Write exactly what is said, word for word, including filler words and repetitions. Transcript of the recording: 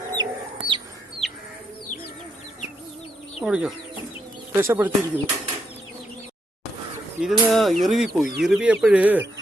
ഓടിക്കോ, രക്ഷപ്പെടുത്തിയിരിക്കുന്നു. ഇരുന്ന് ഇറുവിപ്പോയി. ഇറുവിയപ്പോഴ്.